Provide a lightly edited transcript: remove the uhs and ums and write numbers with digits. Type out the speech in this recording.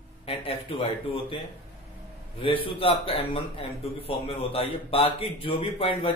and X2 Y2 होते हैं। Ratio तो आपका M1 M2 की फॉर्म में होता ही है। बाकी जो भी पॉइंट।